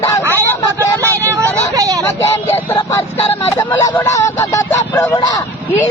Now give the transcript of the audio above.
ఆయన కుటుంబంలో అయినా కూడా తీసేయాలి. మాకేం చేస్తారో పరిష్కారం. అసెంబ్లీలో కూడా ఒక గతప్పుడు కూడా ఈ.